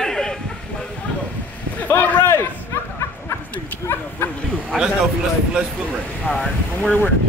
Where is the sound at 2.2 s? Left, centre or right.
Left.